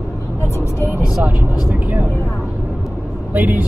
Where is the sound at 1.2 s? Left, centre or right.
Right.